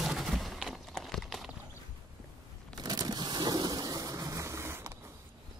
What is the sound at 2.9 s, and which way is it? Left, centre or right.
Rain, right.